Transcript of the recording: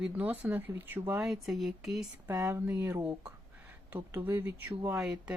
Відносинах відчувається якийсь певний рок. Тобто ви відчуваєте.